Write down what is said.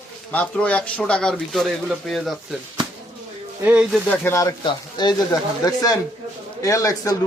মাত্র 100 টাকার ভিতরে এগুলো পেয়ে যাচ্ছেন। এই যে দেখেন আরেকটা, এই যে দেখেন, দেখছেন এল এক্সেল।